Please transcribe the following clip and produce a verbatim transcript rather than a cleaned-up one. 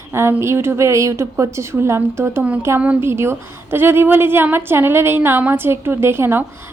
ইউটিউবে ইউটিউব করছে শুনলাম, তো তুমি কেমন ভিডিও? তো যদি বলি যে আমার চ্যানেলের এই নাম আছে, একটু দেখে নাও।